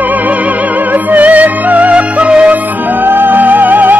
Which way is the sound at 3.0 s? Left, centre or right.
Right.